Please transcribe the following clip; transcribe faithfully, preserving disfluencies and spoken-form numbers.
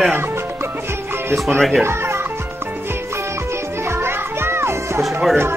Down. This one right here. Push it harder.